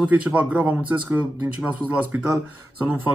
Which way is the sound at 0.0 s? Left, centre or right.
Centre.